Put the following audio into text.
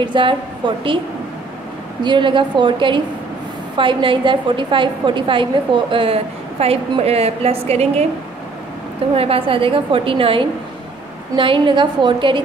8 ज़ार 40, 0 लगा 4 कैरी, 5 9 ज़ार 45, 45 में 5 प्लस करेंगे तो हमारे पास आ जाएगा 49, 9 लगा 4 कैरी।